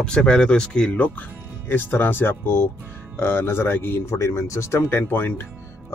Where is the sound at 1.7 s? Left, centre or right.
Left.